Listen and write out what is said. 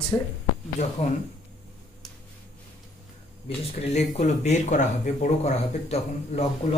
যখন বিশেষ করে লেগগুলো বের করা হবে, বড় করা হবে, তখন লকগুলো।